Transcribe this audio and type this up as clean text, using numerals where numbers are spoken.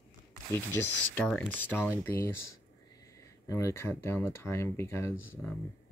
We can just start installing these. I'm going to cut down the time because